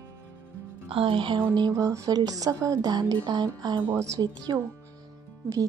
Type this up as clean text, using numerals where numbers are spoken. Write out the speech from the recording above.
I have never felt safer than the time I was with you. We